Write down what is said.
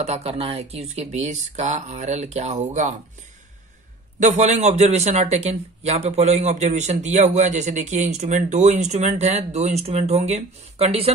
पता करना है कि उसके बेस का RL क्या होगा। The following observation are taken, यहाँ पे फॉलोइंग ऑब्जर्वेशन दिया हुआ है। जैसे देखिए इंस्ट्रूमेंट, दो इंस्ट्रूमेंट हैं, दो इंस्ट्रूमेंट होंगे। कंडीशन।